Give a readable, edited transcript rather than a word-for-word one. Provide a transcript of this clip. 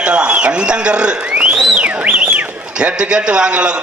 கண்டங்கரு கேட்டு கேட்டு வாங்குற அளவுக்கு.